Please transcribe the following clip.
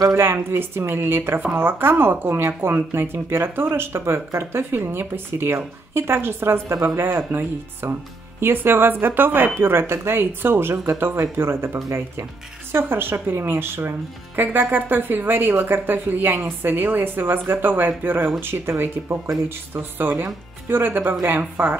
Добавляем 200 мл молока. Молоко у меня комнатной температуры, чтобы картофель не посерел. И также сразу добавляю одно яйцо. Если у вас готовое пюре, тогда яйцо уже в готовое пюре добавляйте. Все хорошо перемешиваем. Когда картофель варила, картофель я не солила. Если у вас готовое пюре, учитывайте по количеству соли. В пюре добавляем фарш.